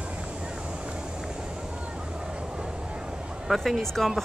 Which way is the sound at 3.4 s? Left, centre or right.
Centre.